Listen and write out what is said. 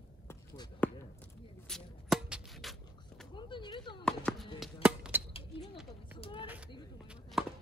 聞こえたら嫌や。本当にいると思うんですよね。いるのかな、悟られっていると思いません？